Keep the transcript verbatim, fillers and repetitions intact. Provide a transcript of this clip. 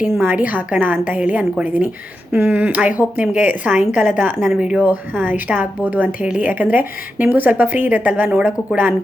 ಮಾಡಿ ಹಾಕೋಣ ಅಂತ ಹೇಳಿ ಅಂದ್ಕೊಂಡಿದ್ದೀನಿ. I hope ನಿಮಗೆ ಸಾಯಂಕಾಲದ ನನ್ನ ವಿಡಿಯೋ ಇಷ್ಟ ಆಗ್ಬೋದು ಅಂತ ಹೇಳಿ. ಯಾಕಂದರೆ ನಿಮಗೂ ಸ್ವಲ್ಪ ಫ್ರೀ ಇರುತ್ತಲ್ವ, ನೋಡೋಕ್ಕೂ ಕೂಡ.